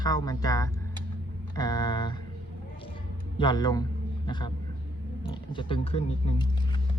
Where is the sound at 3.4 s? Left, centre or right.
Centre.